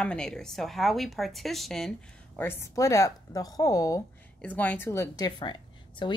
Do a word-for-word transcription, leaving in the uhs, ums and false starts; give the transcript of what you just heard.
Denominator. So how we partition or split up the whole is going to look different. So we